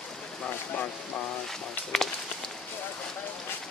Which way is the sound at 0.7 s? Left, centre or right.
Left.